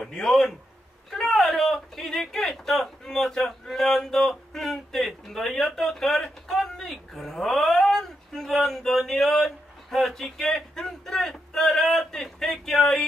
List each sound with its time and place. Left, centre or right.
0.0 s a man's voice: centre